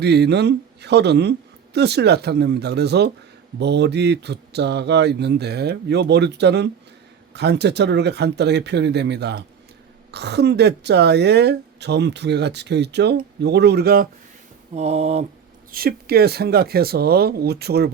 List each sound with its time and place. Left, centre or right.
0.0 s a woman's voice: right
14.8 s a sound: right
15.7 s a woman's voice: right